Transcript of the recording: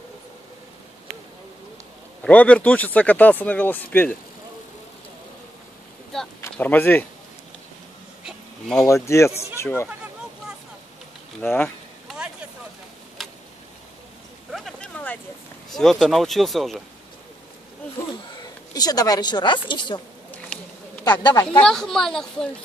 Роберт учится кататься на велосипеде. Да. Тормози. Молодец, чувак. Да. Молодец, Роберт. Роберт, ты молодец. Все, ты научился уже. Еще давай еще раз, и все. Так, давай. Так. Nochmal nach vorne.